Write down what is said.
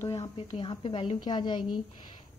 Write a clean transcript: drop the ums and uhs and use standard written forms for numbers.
दो यहाँ पे, तो यहाँ पे वैल्यू क्या आ जाएगी?